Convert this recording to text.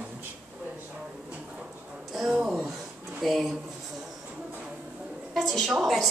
Oh, Betty Sharp. Betty.